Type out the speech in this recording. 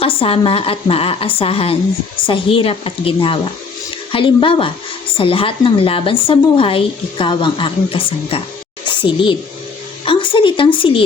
Kasama at maaasahan sa hirap at ginawa. Halimbawa, sa lahat ng laban sa buhay, ikaw ang aking kasangga. Silid. Ang salitang silid.